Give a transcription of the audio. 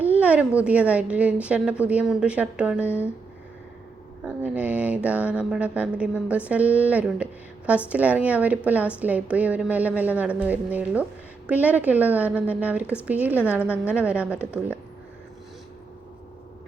എല്ലാവരും പുതിയതായിട്ട്. രനീഷേട്ടന്റെ പുതിയ മുണ്ടും ഷർട്ടുമാണ്. അങ്ങനെ ഇതാ നമ്മുടെ ഫാമിലി മെമ്പേഴ്സ് എല്ലാവരും ഉണ്ട്. ഫസ്റ്റിലിറങ്ങി അവരിപ്പോൾ ലാസ്റ്റിലായിപ്പോയി. അവർ മെല്ലെ മെല്ലെ നടന്നു വരുന്നേ ഉള്ളൂ. പിള്ളേരൊക്കെ ഉള്ളത് കാരണം തന്നെ അവർക്ക് സ്പീഡിൽ നടന്ന് അങ്ങനെ വരാൻ പറ്റത്തില്ല.